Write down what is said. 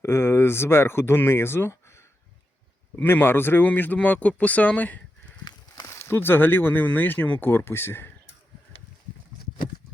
Зверху донизу. Нема розриву між двома корпусами. Тут взагалі вони в нижньому корпусі.